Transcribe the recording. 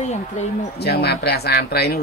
ចឹងមកព្រះសាមត្រីនោះ។